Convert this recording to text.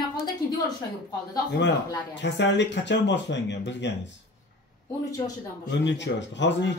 Qoldi, keyin devor ushlab yurib qoldida Nima, oxirgi. Kasallik qachon boshlangan, bilganingiz? 13 yoshidan boshlangan. 13 yoshda. Hozir.